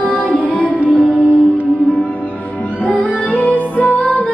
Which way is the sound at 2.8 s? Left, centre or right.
Left.